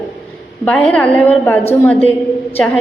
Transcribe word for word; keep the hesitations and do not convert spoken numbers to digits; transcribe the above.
बाहेर आल्यावर बाजूमध्ये चहा.